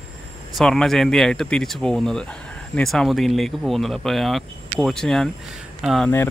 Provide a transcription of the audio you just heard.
സ്വർണ്ണ ജയന്തിയായിട്ട് തിരിച്ചു പോകുന്നത്, നിസാമുദ്ദീനിലേക്ക് പോകുന്നത്. അപ്പോൾ ആ കോച്ച് ഞാൻ നേരത്തെ.